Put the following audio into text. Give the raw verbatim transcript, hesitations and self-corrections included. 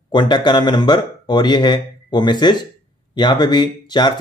Contact का नाम है नंबर और ये है वो मैसेज। यहाँ पे भी चार।